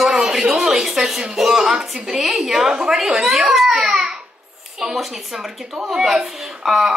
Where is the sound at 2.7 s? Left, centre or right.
Right.